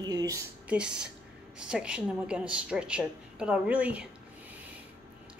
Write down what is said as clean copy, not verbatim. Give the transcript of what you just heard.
Use this section and we're going to stretch it, but I really